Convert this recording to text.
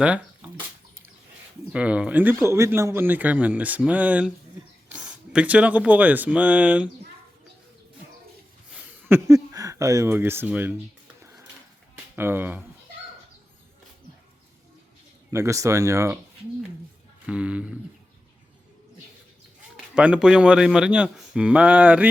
Ha? Oh, hindi po, wait lang po ni Carmen. Smile. Picture ko po kayo, smile. Ayaw mag-smile. Oh. Nagustuhan niyo? Hmm. Paano po yung Marimar niyo? Mari.